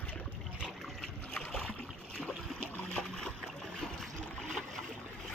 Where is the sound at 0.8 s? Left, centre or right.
Centre.